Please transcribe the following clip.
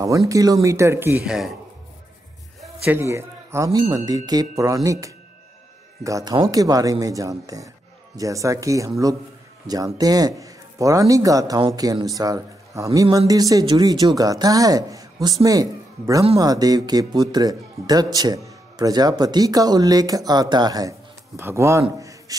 51 kilometre की है। चलिए आमी मंदिर के पौराणिक गाथाओं के बारे में जानते हैं। जैसा कि हम लोग जानते हैं, पौराणिक गाथाओं के अनुसार आमी मंदिर से जुड़ी जो गाथा है उसमें ब्रह्मादेव के पुत्र दक्ष प्रजापति का उल्लेख आता है। भगवान।